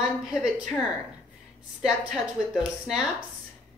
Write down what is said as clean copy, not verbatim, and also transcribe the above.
One pivot turn. Step touch with those snaps.